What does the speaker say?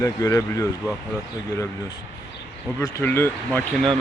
Görebiliyoruz. Bu aparatla görebiliyoruz. Öbür türlü makine.